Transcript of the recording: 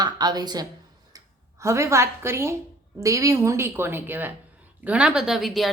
આવે છે. હવે વાત કરીએ દેવી હુંડી કોને કહેવાય. ઘણા બધા વિદ્યાર્થી.